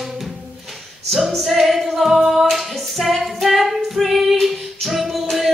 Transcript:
Some say the Lord has set them free. Trouble will.